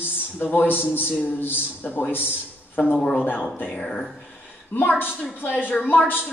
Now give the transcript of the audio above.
The voice ensues, the voice from the world out there. March through pleasure, march through.